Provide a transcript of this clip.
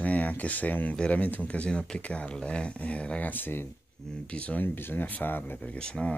Anche se è veramente un casino applicarle, ragazzi, bisogna farle, perché sennò.